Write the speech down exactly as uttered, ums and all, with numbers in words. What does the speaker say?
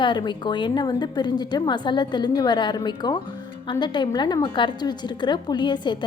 ஆரம்பிக்கும். எண்ணெய் வந்து பிரிஞ்சுட்டு மசாலா தெளிஞ்சு வர ஆரம்பிக்கும். அந்த டைமில் நம்ம கரைச்சி வச்சுருக்கிற புளியை சேர்த்து.